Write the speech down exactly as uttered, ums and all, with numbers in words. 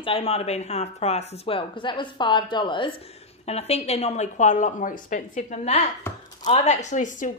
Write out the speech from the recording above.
They might have been half price as well, because that was five dollars, and I think they're normally quite a lot more expensive than that. I've actually still